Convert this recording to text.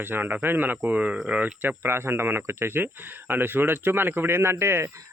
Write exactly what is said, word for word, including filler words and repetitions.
అంట ఫ్రెండ్స్. మనకు HF cross అంట మనకు వచ్చేసి. అండ్ చూడొచ్చు, మనకి ఇప్పుడు ఏంటంటే.